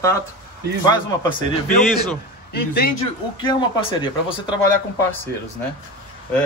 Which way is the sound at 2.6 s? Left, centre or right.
Left.